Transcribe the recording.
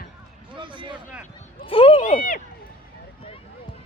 Фу!